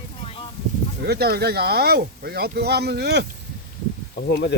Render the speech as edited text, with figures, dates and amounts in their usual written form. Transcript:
เออเจ้าได้ก็เอาไปเอาไปว่ามันคือ เอาผมมา